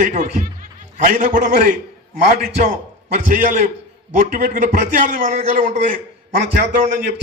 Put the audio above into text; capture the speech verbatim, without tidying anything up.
ఇటుడికి అయినా కూడా మరి మాట ఇచ్చాం, మరి చెయ్యాలి. బొట్టు పెట్టుకున్న ప్రతి ఆడది మన వెనకాలే ఉంటుంది, మనం చేద్దామని చెప్పి.